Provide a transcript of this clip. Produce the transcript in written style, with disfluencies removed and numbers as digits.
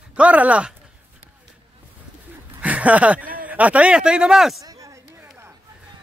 ¡Córrala! Hasta ahí nomás.